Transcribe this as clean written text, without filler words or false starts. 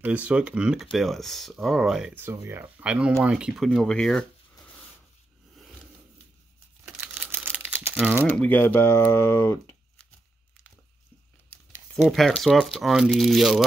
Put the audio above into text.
Historic Mech Bailiss. Alright, so yeah. I don't know why I keep putting you over here. Alright, we got about 4 packs left on the